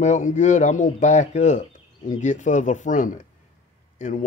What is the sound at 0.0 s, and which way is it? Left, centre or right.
Speech, left.